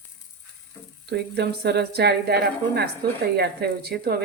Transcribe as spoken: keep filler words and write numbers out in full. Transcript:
તો એકદમ સરસ જાળીદાર આપણો નાસ્તો તૈયાર થયો છે. તો હવે